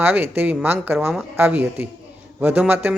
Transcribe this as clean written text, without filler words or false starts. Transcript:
આવે તેવી માંગ કરવામાં આવી હતી. વધુમાં તેમણે.